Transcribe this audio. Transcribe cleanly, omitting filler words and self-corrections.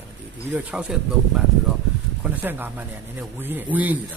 ဒီပြီးတော့63မှတ်ဆိုတော့85မှတ်နဲ့နည်းနည်းဝေးတယ် ဝေးနေတာ။